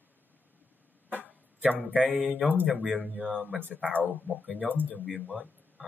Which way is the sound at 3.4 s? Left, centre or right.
Right.